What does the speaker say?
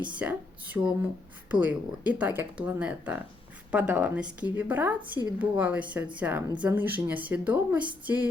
Цьому впливу. І так як планета впадала в низькі вібрації, відбувалося це заниження свідомості.